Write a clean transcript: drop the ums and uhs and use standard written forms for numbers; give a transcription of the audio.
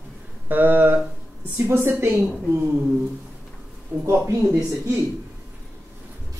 Se você tem um copinho desse aqui,